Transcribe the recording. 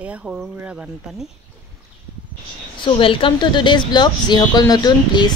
এয়া সৰু সুৰা বানপানী। So welcome to today's vlog. যিসকল নতুন, প্লিজ।